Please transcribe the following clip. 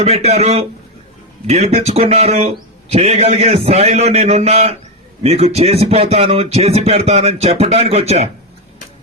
పెట్టారు, గెలిపించుకున్నారు. చేయగలిగే స్థాయిలో నేనున్నా, మీకు చేసిపోతాను, చేసి పెడతానని చెప్పడానికి వచ్చా.